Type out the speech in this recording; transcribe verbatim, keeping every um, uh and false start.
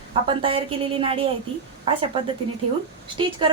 आपण तयार केलेली नाडी आहे ती अशा पद्धतीने ठेवून स्टिच करून.